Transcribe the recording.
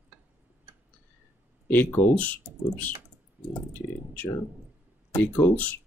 Equals, oops, integer equals.